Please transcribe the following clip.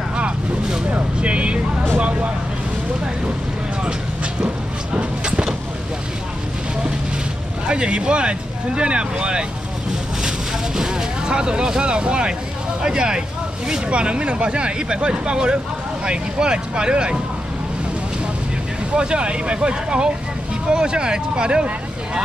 啊，鳕鱼有啊有啊，我带你。哎，这鱼脯来，剩这两盘来，炒豆豆、炒豆干来，哎这来，一米100，两米200，啥来？100块100块了，哎，鱼脯来100了来，鱼脯啥来？100块100块，鱼脯啥来？100了。